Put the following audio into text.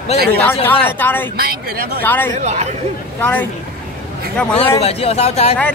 Bây giờ đủ 7 triệu sao? Cho đi. Mai anh chuyển em thôi. Cho đi. Cho đi. Cho mượn đi. Đủ 7 triệu sao trai?